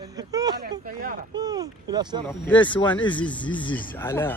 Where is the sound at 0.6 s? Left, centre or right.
Right.